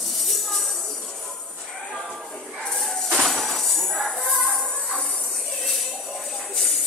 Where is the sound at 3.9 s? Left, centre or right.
Centre.